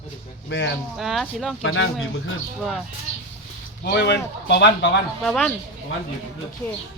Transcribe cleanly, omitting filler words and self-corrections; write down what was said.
แมน อ่าสิลองกิน ปลานั่งบีบมือขึ้น ว่า บ่ไม่ปลาวันปลาวัน ปลาวัน ปลาวันบีบมือขึ้น โอเค